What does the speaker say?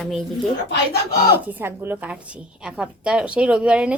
আমি এইদিকে মেথি শাকগুলো কাটছি। এক সপ্তাহ সেই রবিবার এনে।